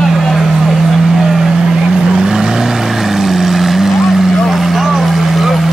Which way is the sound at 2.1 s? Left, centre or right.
Centre.